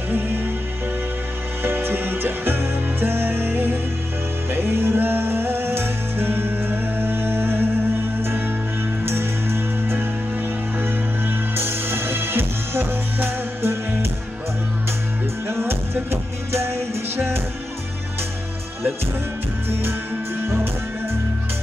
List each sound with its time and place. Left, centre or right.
1.6 s music: right
15.4 s music: right